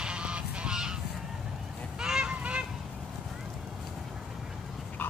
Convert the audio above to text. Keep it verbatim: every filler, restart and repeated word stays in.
(no speech)